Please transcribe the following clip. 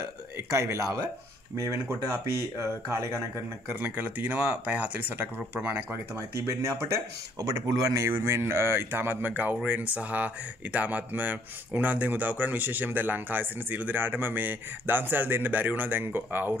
1යි වෙලාව. මේ වෙනකොට අපි කාලය ගණන් කරලා තියෙනවා. පැය 48ක ප්‍රමාණයක් වගේ තමයි තිබෙන්නේ අපට. ඔබට පුළුවන් ඒ වෙනුවෙන් ඉතාමත්ම ගෞරවයෙන් සහ ඉතාමත්ම උනන්දුවෙන් උදව් කරන්න. විශේෂයෙන්ම දැන් ලංකාවේ සිටින සියලු දෙනාටම මේ දන්සැල් දෙන්න බැරි වුණා. දැන් අවුරුදු.